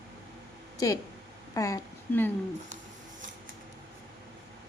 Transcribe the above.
781